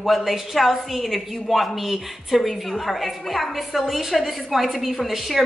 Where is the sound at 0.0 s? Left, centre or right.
Centre.